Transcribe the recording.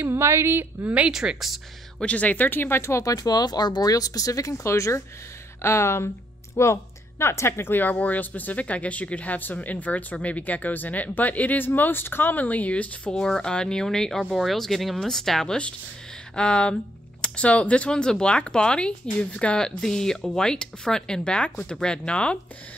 Mighty Matrix, which is a 13 by 12 by 12 arboreal specific enclosure. Well, not technically arboreal specific. I guess you could have some inverts or maybe geckos in it, but it is most commonly used for neonate arboreals, getting them established. So this one's a black body. You've got the white front and back with the red knob.